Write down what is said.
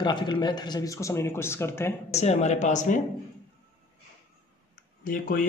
Graphical method से भी इसको समझने की कोशिश करते हैं। जैसे हमारे पास में ये कोई